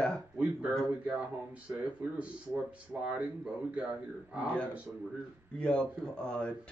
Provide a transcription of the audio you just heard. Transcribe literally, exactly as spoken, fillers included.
We barely got home safe. We were slip sliding, but we got here. Obviously, we're here. Yep. Uh,